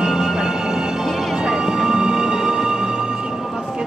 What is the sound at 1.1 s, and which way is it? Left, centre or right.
Music, centre.